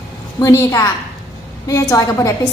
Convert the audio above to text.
มื้อนี้ก็ แม่ยายจอยก็บ่ได้ไป